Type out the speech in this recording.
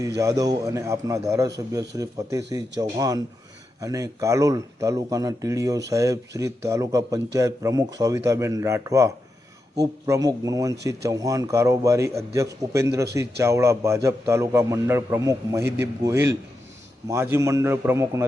જાદવ અને આપના ધારાસભ્ય શ્રી ફતેહસિંહ ચૌહાણ અને કાલોલ તાલુકાના ટીડીઓ સાહેબ શ્રી, તાલુકા પંચાયત પ્રમુખ સવિતાબેન રાઠવા, ઉપપ્રમુખ ગુણવંતસિંહ ચૌહાણ, કારોબારી અધ્યક્ષ ઉપેન્દ્રસિંહ ચાવડા, ભાજપ તાલુકા મંડળ પ્રમુખ મહિદીપ ગોહિલ, માજી મંડળ પ્રમુખ.